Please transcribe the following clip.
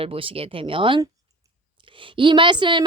보시게 되면 이 말씀을.